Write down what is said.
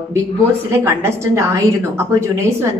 Big ബോസിലെ contestant ആയിരുന്നു. അപ്പോൾ ജുനൈസും.